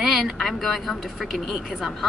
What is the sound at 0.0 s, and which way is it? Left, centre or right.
Speech, centre.